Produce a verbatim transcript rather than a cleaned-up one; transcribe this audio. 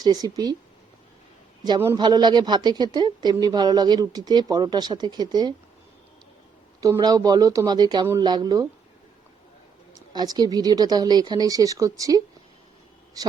Recipe. যেমন ভালো লাগে ভাতে খেতে, তেমনি ভালো লাগে রুটিতে, পরোটার সাথে খেতে। তোমরাও বলো তোমাদের কেমন লাগলো। আজকের ভিডিওটা তাহলে এখানেই শেষ করছি।